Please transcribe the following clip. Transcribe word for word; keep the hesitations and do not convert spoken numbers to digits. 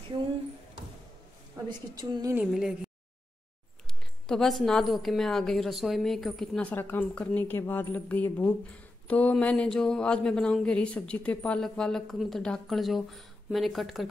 क्यों अब इसकी चुन्नी नहीं मिलेगी। तो बस नहा धो के मैं आ गई रसोई में, क्योंकि इतना सारा काम करने के बाद लग गई है भूख। तो मैंने जो आज मैं बनाऊंगी हरी सब्जी, तो पालक वालक मतलब ढाकड़ जो मैंने कट कर।